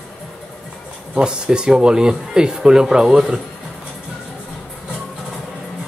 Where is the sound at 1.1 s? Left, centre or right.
Centre.